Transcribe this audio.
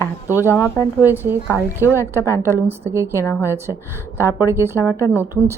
এত জামা প্যান্ট হয়েছে, কালকেও একটা প্যান্টালুন্স থেকে কেনা হয়েছে। তারপরে গেছিলাম একটা নতুন।